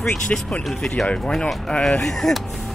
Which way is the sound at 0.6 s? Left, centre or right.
Centre.